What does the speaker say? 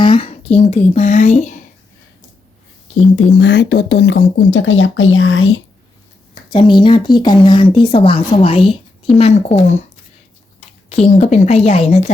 คิงถือไม้ คิงถือไม้ตัวตนของคุณจะขยับขยาย จะมีหน้าที่การงานที่สว่างไสวัยที่มั่นคง คิงก็เป็นไพ่ใหญ่นะจ๊ะ